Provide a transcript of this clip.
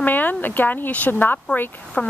Command. Again, he should not break from